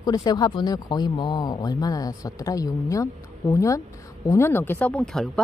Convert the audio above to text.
꾸르세 화분을 거의 뭐 얼마나 썼더라? 6년? 5년? 5년 넘게 써본 결과.